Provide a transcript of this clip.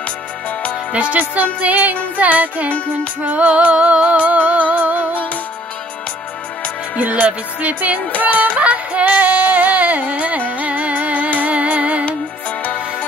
There's just some things I can't control. Your love is slipping through my hands.